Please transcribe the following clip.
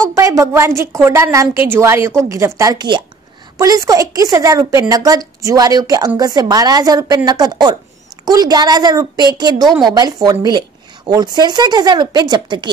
भाई भगवान जी खोडा नाम के जुआरियों को गिरफ्तार किया। पुलिस को 21,000 रुपए नकद, जुआरियों के अंग से 12,000 रुपए नकद और कुल 11,000 रुपए के 2 मोबाइल फोन मिले और 67,000 रुपए जब्त किए।